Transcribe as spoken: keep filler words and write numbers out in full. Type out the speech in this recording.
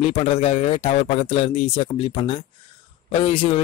Complete பண்ணுறதுக்காகவே tower பக்கத்தில் இருந்து ஈஸியாக கம்ப்ளீட் பண்ணேன். ஓகே.